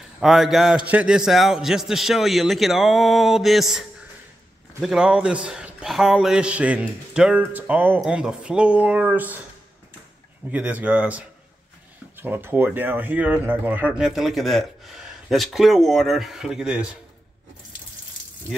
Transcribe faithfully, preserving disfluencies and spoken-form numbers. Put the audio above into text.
All right, guys, check this out just to show you. Look at all this. Look at all this polish and dirt all on the floors. Look at this, guys. Just gonna pour it down here. Not gonna hurt nothing. Look at that. That's clear water. Look at this.